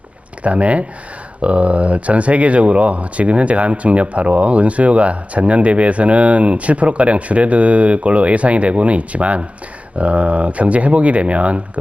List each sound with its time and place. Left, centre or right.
0.4 s speech: right